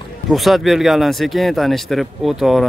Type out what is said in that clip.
Ruxsat berilganlarni sekin tanishtirib o'taveramiz.